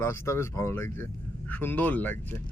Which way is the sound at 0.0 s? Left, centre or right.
Centre.